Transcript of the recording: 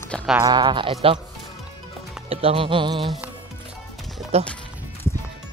Tsaka ito. Ito.